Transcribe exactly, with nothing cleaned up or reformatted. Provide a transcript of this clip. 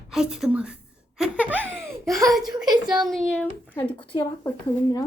Hatchimals. Ya çok heyecanlıyım. Hadi kutuya bak bakalım biraz.